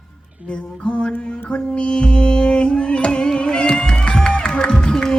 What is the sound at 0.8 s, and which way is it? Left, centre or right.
Mantra, left.